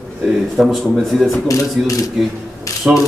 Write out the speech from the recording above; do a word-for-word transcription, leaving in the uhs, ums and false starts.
Eh, estamos convencidas y convencidos de que solo